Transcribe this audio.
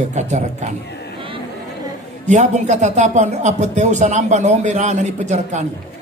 Kadsadekan. Ya bun katatapan a pedtalu sa namba number a nan i pedsadekan.